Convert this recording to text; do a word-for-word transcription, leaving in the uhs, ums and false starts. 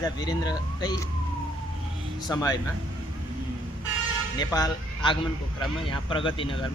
वीरेन्द्रकै समयमा नेपाल आगमनको क्रममा यहाँ प्रगति नगरमा।